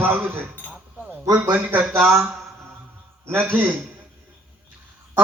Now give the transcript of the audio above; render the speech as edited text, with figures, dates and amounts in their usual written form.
ચાલુ છે, કોઈ બંધ કરતા નથી.